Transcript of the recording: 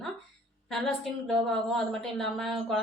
நல்லா ஸ்கின் க்ளோவாகும். அது மட்டும் இல்லாமல்.